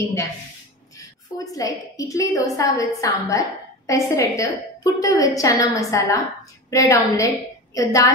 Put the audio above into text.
Them. Foods like idli dosa with sambar, pesarattu, puttu with chana masala, bread omelette, dal.